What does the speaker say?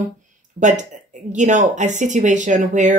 But, you know, a situation where